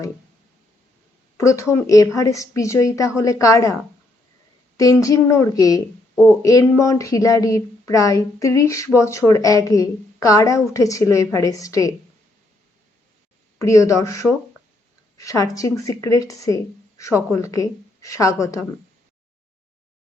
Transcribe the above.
প্রথম এভারেস্ট বিজয়ী তাহলে কারা? তেনজিং নোরগে ও এডমন্ড হিলারির প্রায় 30 বছর আগে কারা উঠেছিল এভারেস্টে? প্রিয় দর্শক, সার্চিং সিক্রেটসে সকলকে স্বাগতম।